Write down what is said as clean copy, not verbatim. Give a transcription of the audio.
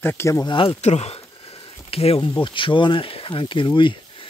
Attacchiamo l'altro che è un boccione, anche lui.